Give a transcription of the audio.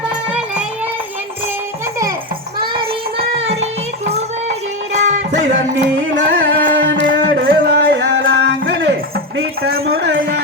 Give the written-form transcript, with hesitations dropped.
வளையல் என்று கண்டு மாறி மாறி கூவுகிறார். செய்த நீல நேடு வயலாங்களே நீட்டமுடைய.